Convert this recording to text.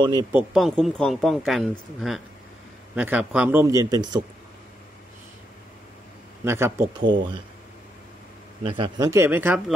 นี่ปกป้องคุ้มครองป้องกันฮะ นะครับ ความร่มเย็นเป็นสุข นะครับ ปกโพฮะ นะครับ สังเกตไหมครับ